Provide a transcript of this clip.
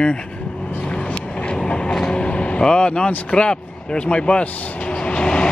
Here. Ah, non-scrap. There's my bus.